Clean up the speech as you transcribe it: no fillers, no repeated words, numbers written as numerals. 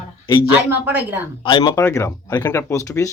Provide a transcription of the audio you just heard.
এই যে আইমাপাড়া গ্রাম। আইমাপাড়া গ্রাম। আর এখানকার পোস্ট অফিস?